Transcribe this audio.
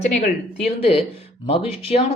பிரச்சனைகள் தீர்ந்து மகிழ்ச்சியான.